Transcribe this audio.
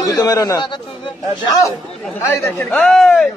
জুতো মেরো না।